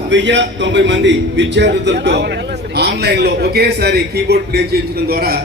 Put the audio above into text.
1090 మంది విద్యార్థులతో ఆన్లైన్లో ఒకేసారి కీబోర్డ్ ప్లే చేయించడం ద్వారా.